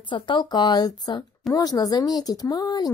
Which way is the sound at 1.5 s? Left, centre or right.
Centre.